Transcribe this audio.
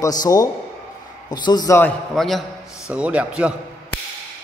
Hộp số rời các bác nhá, số đẹp chưa?